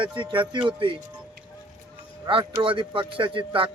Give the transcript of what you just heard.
ख्याती होती, राष्ट्रवादी पक्षाची ताकद.